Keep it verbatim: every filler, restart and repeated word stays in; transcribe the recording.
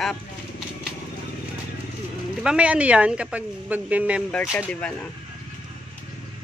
Up. Mm, Di ba may ano yan kapag magme-member ka, di ba na?